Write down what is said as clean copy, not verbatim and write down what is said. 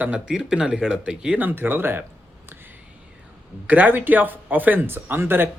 ತನ್ನ ತೀರ್ಪಿನಲ್ಲಿ ಹೇಳುತ್ತೆ. ಏನಂತ ಹೇಳಿದ್ರೆ, gravity of offence ಅಂದರೆ